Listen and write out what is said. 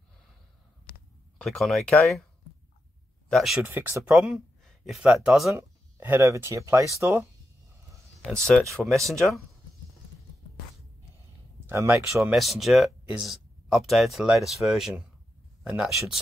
Click on OK. That should fix the problem. If that doesn't, head over to your Play Store and search for Messenger and make sure Messenger is updated to the latest version, and that should